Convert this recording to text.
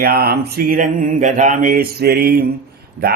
శ్రీరంగధామేశ్వరీం.